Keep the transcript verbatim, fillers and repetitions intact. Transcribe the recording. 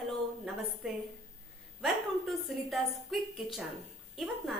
Hello, ನಮಸ್ತೆ. Welcome to Sunitha's Quick Kitchen. ಇವತ್ತು ನಾನು.